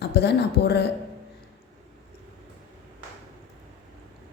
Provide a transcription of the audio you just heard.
அப்போ தான் நான் போடுற.